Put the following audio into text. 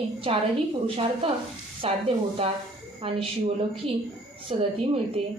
चारही पुरुषार्थ साध्य होतात आणि शिवलोकी सदती मिळते.